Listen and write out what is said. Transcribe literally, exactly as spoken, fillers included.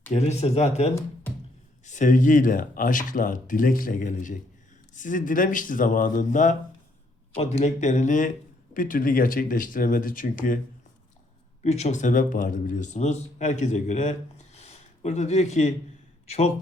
Gelirse zaten sevgiyle, aşkla, dilekle gelecek. Sizi dilemişti zamanında. O dileklerini bir türlü gerçekleştiremedi çünkü birçok sebep vardı biliyorsunuz. Herkese göre. Burada diyor ki çok.